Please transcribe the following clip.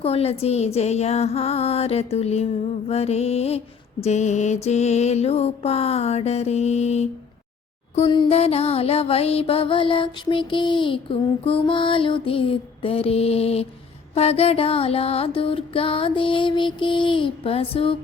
కొలచి జయహారతులివ్వరే, జేజేలు పాడరే. కుందనాల వైభవలక్ష్మికి కుంకుమాలు దిద్దరే, పగడాల దుర్గాదేవికి పసుపు.